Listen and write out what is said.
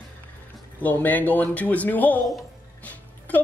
Little man going to his new hole. Come